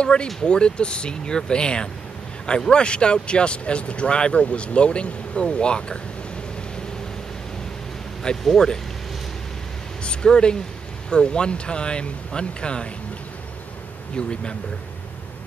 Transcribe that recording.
Already boarded the senior van. I rushed out just as the driver was loading her walker. I boarded, skirting her one time unkind, you remember.